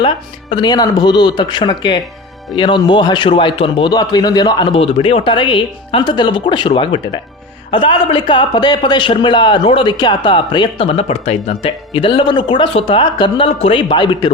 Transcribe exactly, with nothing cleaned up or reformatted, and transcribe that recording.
ಅದನ್ನೇನು ಅನ್ಬಹುದು, ತಕ್ಷಣಕ್ಕೆ ಏನೋ ಒಂದು ಮೋಹ ಶುರುವಾಯಿತು ಅನ್ಬಹುದು ಅಥವಾ ಇನ್ನೊಂದೇನೋ ಅನ್ಬಹುದು ಬಿಡಿ. ಒಟ್ಟಾರೆಯಾಗಿ ಅಂಥದ್ದೆಲ್ಲವೂ ಕೂಡ ಶುರುವಾಗಿಬಿಟ್ಟಿದೆ. ಅದಾದ ಬಳಿಕ ಪದೇ ಪದೇ ಶರ್ಮಿಳಾ ನೋಡೋದಕ್ಕೆ ಆತ ಪ್ರಯತ್ನವನ್ನ ಪಡ್ತಾ ಇದ್ದಂತೆ. ಇದೆಲ್ಲವನ್ನು ಕೂಡ ಸ್ವತಃ ಕರ್ನಲ್ ಕುರೈ ಬಾಯ್ಬಿಟ್ಟಿರುವ.